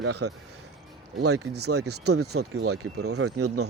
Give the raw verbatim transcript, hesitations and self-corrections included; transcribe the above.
Бляха. Лайки, дизлайки, сто відсотків лайки переважають, ні одного.